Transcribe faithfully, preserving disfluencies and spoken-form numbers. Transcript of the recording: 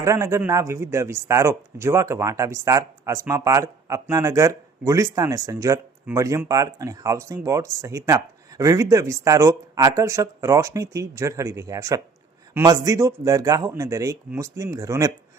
વાગરા નગરના વિવિધ વિસ્તારો જેવા કે વાંટા વિસ્તાર, અસ્મા પાર્ક, અપનાનગર, ગુલિસ્તાને સંજર, મરિયમ પાર્ક અને હાઉસિંગ બોર્ડ સહિતના વિવિધ વિસ્તારો આકર્ષક રોશનીથી ઝળહળી રહ્યા છે. મસ્જિદો, દરગાહો અને દરેક મુસ્લિમ ઘરોને.